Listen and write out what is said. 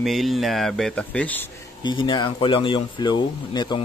Male na betta fish. Hihinaan ko lang yung flow nitong.